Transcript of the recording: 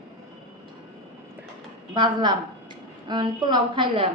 ভাজলাম, পোলাও খাইলাম।